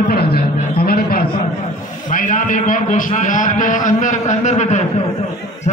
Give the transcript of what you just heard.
ऊपर आ जाए हमारे पास। भाई राम एक और घोषणा है, आपको अंदर अंदर बैठो।